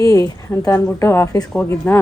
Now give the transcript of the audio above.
ಅಂತ ಅಂದ್ಬಿಟ್ಟು ಆಫೀಸ್ಗೆ ಹೋಗಿದ್ನ.